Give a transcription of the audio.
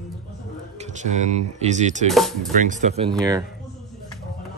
Kitchen, easy to bring stuff in here.